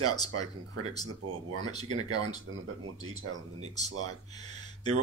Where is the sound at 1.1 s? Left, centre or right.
Right.